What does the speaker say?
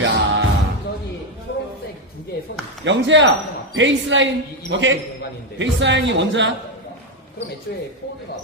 야. 저기 초록색 두 개의 선이 있어. 영재야, 베이스라인, 오케이? 베이스라인이 먼저야. 그럼 애초에 포워드가.